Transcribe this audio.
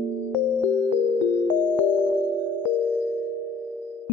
(no speech)